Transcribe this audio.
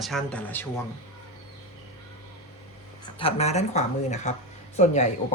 ชั่นแต่ละช่วง ถัดมาด้านขวามือนะครับ ส่วนใหญ่อุป